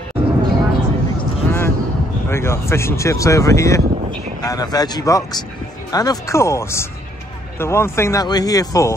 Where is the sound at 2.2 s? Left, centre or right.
Centre.